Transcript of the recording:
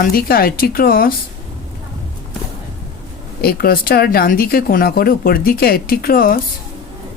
দিকে আরেকটি ক্রস, এই ক্রসটার ডান দিকে কোনা করে উপর দিকে একটি ক্রস।